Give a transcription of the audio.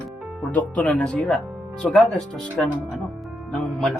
Produkto na nasira. So gagastos ka ng malaki.